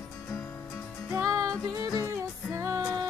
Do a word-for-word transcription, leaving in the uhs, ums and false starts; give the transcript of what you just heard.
There be a sun.